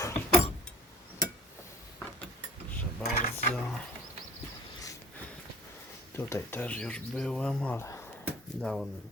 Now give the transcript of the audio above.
Proszę bardzo. Tutaj też już byłem, ale dałem.